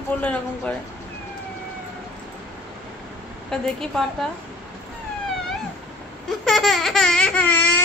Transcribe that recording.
বললো এরকম করে। দেখি পাটা।